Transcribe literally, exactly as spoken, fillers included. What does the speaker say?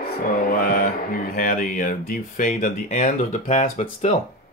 So uh, we had a, a deep fade at the end of the pass, but still.